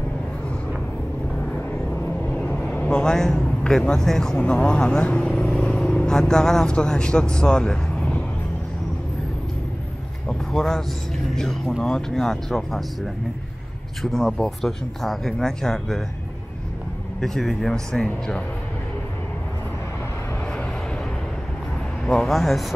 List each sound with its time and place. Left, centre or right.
1.4 s vehicle: left
3.4 s speech: centre
4.4 s a man's voice: centre
10.2 s vehicle: centre
11.3 s speech: centre
17.2 s speech: centre
22.0 s speech: centre
22.3 s speech: centre